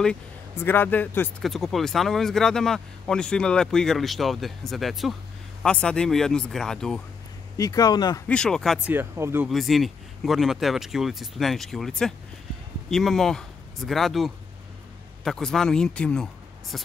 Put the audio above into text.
Zgrade, to jest kad su kupovali stanove u ovim zgradama, oni su imali lepo igralište ovde za decu, a sada imaju jednu zgradu. I kao na više lokacija ovde u blizini Gornjomatevačke ulice i Studeničke ulice, imamo zgradu takozvanu intimnu sa